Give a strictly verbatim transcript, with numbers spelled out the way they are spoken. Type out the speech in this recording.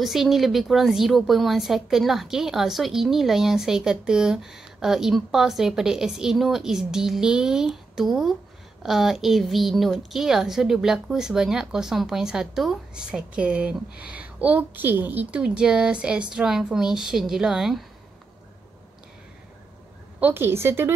Sini lebih kurang zero point one second lah. Okay. Uh, so inilah yang saya kata uh, impulse daripada S A node is delay to uh, A V node. Okay. Uh, so dia berlaku sebanyak kosong perpuluhan satu second. Okay, itu just extra information je lah eh. Okay, seterusnya.